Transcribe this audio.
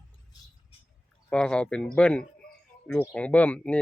พ่อเขาเป็นเบิ้ล ลูกของเบิ้มนี่